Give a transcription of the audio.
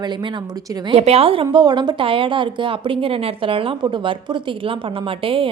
வேலையுமே நான் முடிச்சிடுவேன். எப்பயாவது ரொம்ப உடம்பு டயர்டாக இருக்குது அப்படிங்கிற நேரத்துலலாம் போட்டு வற்புறுத்திக்கிட்டுலாம் பண்ண மாட்டேன்.